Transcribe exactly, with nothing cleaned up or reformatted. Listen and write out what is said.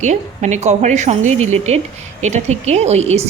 মানে কভারের সঙ্গেই রিলেটেড, এটা থেকে ওই এসি।